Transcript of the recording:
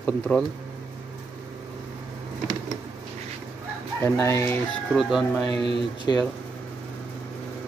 Control. And I screwed on my chair.